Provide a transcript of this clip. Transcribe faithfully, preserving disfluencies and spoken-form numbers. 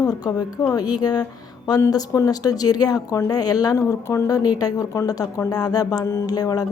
ಹುರ್ಕೋಬೇಕು. ಈಗ ಒಂದು ಸ್ಪೂನಷ್ಟು ಜೀರಿಗೆ ಹಾಕ್ಕೊಂಡೆ. ಎಲ್ಲನೂ ಹುರ್ಕೊಂಡು ನೀಟಾಗಿ ಹುರ್ಕೊಂಡು ತಕ್ಕೊಂಡೆ. ಅದೇ ಬಾಣಲೆ ಒಳಗೆ.